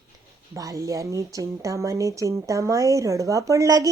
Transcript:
ભાલ્યાની ચિંતામાં ને ચિંતામાં એ રડવા પણ લાગી.